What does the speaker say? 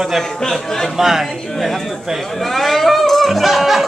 The money, we have to pay.